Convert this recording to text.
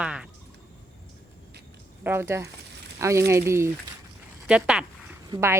าด เราจะเอายังไงดี จะตัดใบ